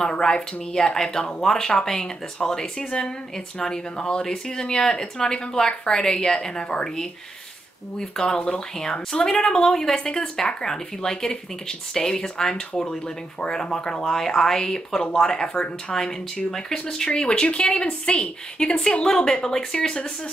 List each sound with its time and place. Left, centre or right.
0.1 s speech: centre
14.0 s speech: centre